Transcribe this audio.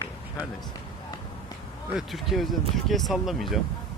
Her neyse. Evet, Türkiye özledim. Türkiye sallamayacağım.